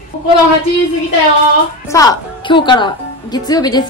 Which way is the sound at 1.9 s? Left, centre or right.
Centre.